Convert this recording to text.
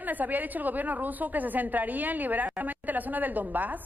Había dicho el gobierno ruso que se centraría en liberar la zona del Donbass.